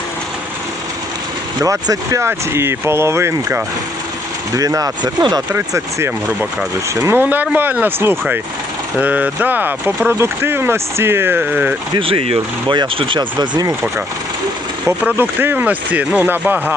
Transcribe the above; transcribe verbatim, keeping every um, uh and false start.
двадцять п'ять і половинка дванадцять, ну да, тридцять сім, грубо кажучи. Ну, нормально, слухай. Е, да, по продуктивності. Е, біжи, Юр, бо я ж тут зараз дозніму поки. По продуктивності, ну, набагато.